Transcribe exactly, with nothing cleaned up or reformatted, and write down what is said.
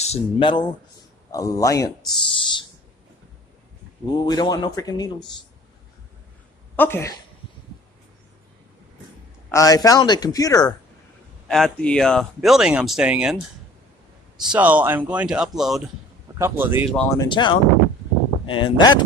And Metal Alliance. Ooh, we don't want no freaking needles. Okay. I found a computer at the uh, building I'm staying in, so I'm going to upload a couple of these while I'm in town, and that